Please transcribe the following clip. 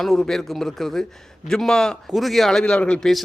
400 பேருக்கும் இருக்கிறது. ஜும்மா குறுகிய அளவில் அவர்கள் பேசி.